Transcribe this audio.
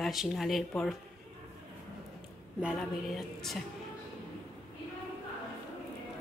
আসি, নাহলে এরপর বেলা বেড়ে যাচ্ছে।